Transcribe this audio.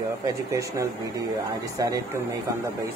Of educational video I decided to make on the basis.